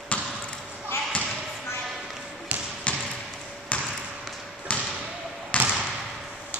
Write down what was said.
Next with smiley.